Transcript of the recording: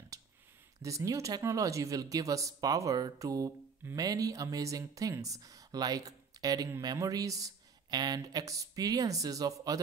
This new technology will give us power to many amazing things like adding memories and experiences of